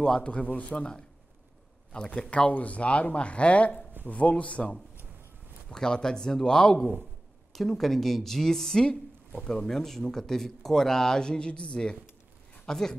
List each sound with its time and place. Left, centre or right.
0.0 s speech: left
1.9 s speech: left